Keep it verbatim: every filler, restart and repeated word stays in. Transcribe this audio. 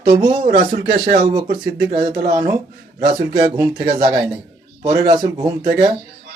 তবু রাসুলকে সে আবু বকর সিদ্দিক রাদিয়াল্লাহু আনহু রাসুলকে ঘুম থেকে জাগায় নাই। পরে রাসুল ঘুম থেকে।